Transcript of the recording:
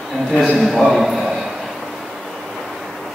And disembodied that.